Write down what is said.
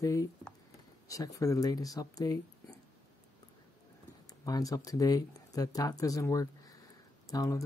Check for the latest update. Mine's up to date. That doesn't work, download.